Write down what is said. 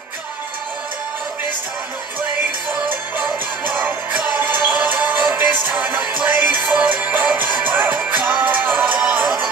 It's time to play football. World Cup. It's time to play football. World Cup.